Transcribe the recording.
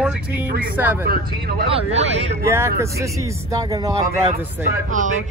14.7. Oh, really? Yeah, because Sissy's not going to know how to drive this thing. Oh, okay.